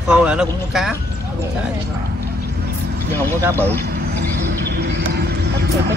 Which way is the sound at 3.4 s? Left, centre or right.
Centre.